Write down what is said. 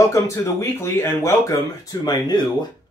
Welcome to the weekly and welcome to my new